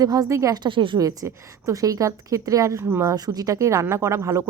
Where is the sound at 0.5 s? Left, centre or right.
Right.